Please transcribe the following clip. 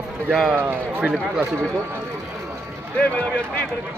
Ya Philip clasificó.